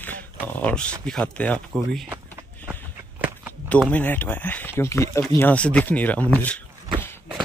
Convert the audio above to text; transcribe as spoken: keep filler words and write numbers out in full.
और दिखाते हैं आपको भी दो मिनट में, क्योंकि अब यहाँ से दिख नहीं रहा मंदिर।